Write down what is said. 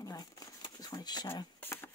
Anyway, just wanted to show.